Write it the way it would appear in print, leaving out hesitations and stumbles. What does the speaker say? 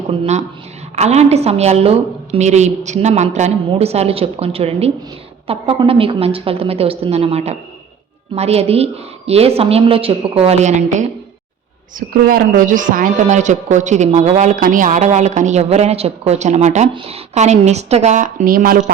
అనుకుంటున్నా అలాంటి సమయాల్లో మీరు ఈ చిన్న మంత్రాన్ని 3 సార్లు చెప్పుకొని చూడండి, తప్పకుండా మీకు మంచి ఫలితం అయితే వస్తుందన్నమాట. మరి అది ఏ సమయంలో చెప్పుకోవాలి అని అంటే శుక్రవారం రోజు సాయంత్రం అయినా చెప్పుకోవచ్చు. ఇది మగవాళ్ళు కానీ ఆడవాళ్ళు కానీ ఎవరైనా చెప్పుకోవచ్చు అనమాట. కానీ నిష్టగా నియమాలు.